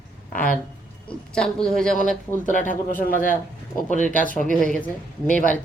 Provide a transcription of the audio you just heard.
আর চান পুজো হয়ে যাওয়া মানে ফুল তোলা, ঠাকুর বাসন মাজা, ওপরের কাজ সবই হয়ে গেছে। মেয়ে বাড়িতে।